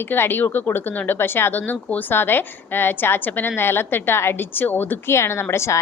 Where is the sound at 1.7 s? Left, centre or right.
Left.